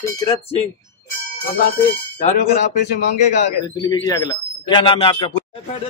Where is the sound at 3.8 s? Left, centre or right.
Centre.